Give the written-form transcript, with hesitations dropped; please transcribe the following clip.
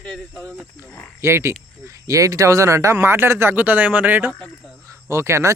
80,000 అంట. మాట్లాడితే తగ్గుతుందా ఏమన్నా రేటు? ఓకే అన్న.